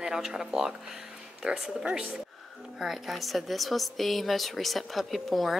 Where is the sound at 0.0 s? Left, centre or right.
Centre.